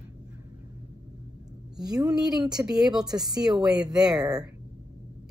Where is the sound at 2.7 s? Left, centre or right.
Centre.